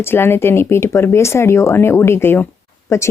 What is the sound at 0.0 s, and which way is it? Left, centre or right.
Speech, left.